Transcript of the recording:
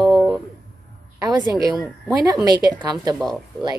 I was thinking, why not make it comfortable?